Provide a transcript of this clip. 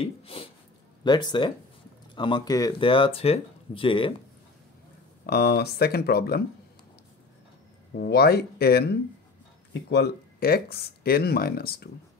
Let's say আমাকে দেয়া আছে যে second problem, y n equal x n minus two.